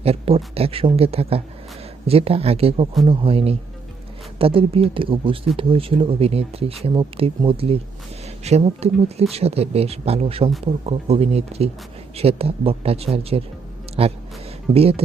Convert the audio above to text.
এরপর একসঙ্গে থাকা, যেটা আগে কখনো হয়নি। তাদের বিয়েতে উপস্থিত হয়েছিল অভিনেত্রী শ্যামৌপ্তি মুদলি। শ্যামৌপ্তি মুদলির সাথে বেশ ভালো সম্পর্ক অভিনেত্রী শ্বেতা ভট্টাচার্যের। আর বিয়েতে